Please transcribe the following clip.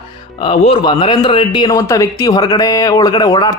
ಓರ್ವ ನರೇಂದ್ರ ರೆಡ್ಡಿ ಎನ್ನುವಂಥ ವ್ಯಕ್ತಿ ಹೊರಗಡೆ ಒಳಗಡೆ ಓಡಾಡ್ತಾ.